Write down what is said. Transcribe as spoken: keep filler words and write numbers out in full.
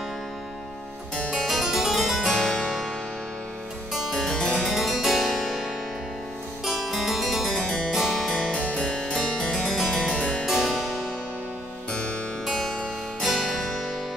(no speech)